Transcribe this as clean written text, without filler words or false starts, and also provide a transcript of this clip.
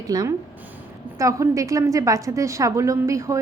তখন দেখলাম যে বাচ্চাদের স্বাবলম্বী হয়ে।